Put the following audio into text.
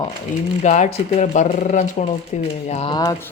ಇನ್ನು ಘಾಟ್ ಸಿಕ್ಕಿದ್ರೆ ಬರ್ರ ಅನ್ಸ್ಕೊಂಡು ಹೋಗ್ತೀವಿ ಯಾಕೆ.